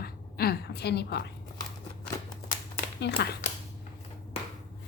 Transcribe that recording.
แค่นี้พอ นี่ค่ะ